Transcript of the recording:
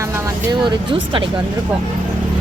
நம்ம வந்து ஒரு ஜூஸ் கடைக்கு வந்திருக்கோம்.